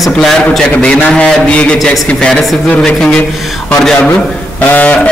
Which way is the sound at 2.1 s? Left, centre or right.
Centre.